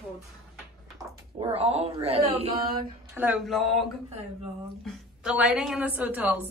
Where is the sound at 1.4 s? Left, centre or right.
Centre.